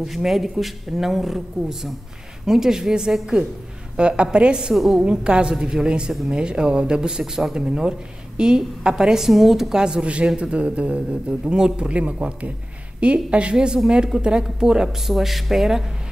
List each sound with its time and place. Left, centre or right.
0.0 s a woman's voice: centre
4.7 s a woman's voice: centre
5.0 s a man's voice: centre